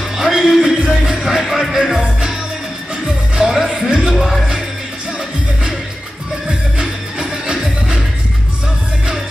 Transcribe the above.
I need you DJs back right now. Oh, that's it.